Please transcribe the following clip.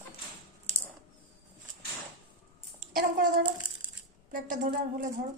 এরকম করে ধরো, প্লেটটা ধরার হলে ধরো।